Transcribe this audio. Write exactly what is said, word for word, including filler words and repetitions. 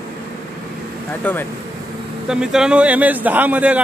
Automatic. तर मित्रांनो, M H दहामध्ये.